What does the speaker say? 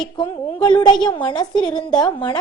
உங்களுடைய மனசில் இருந்த மன